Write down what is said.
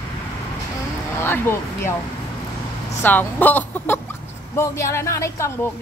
โอ้ย โบกเดียว สองโบก โบกเดียวแล้วเนาะ ในกล่องโบก